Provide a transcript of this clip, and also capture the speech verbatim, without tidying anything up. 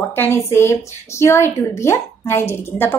What can I say? Here it will be a ninety degree. இந்த.